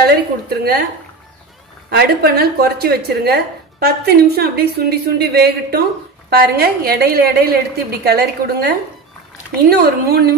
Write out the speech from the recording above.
கிளறி கொடுத்துருங்க. அடுப்பணல் குறைச்சி வச்சிருங்க. 10 நிமிஷம் அப்படியே சுண்டி சுண்டி வேகட்டும். பாருங்க, இடையில இடையில எடுத்து இப்படி கிளறி கொடுங்க. இன்னும் ஒரு 3 நிமிஷம்.